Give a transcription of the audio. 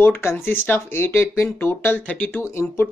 Board consists of 8 8 pin, total 32 input.